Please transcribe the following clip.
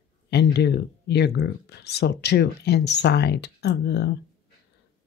and do your group. So 2 inside of the